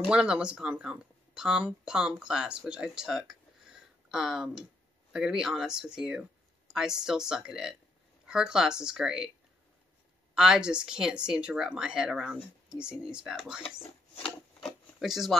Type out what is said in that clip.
One of them was a PomPom class, which I took. I gotta be honest with you, I still suck at it. Her class is great. I just can't seem to wrap my head around using these bad boys. Which is why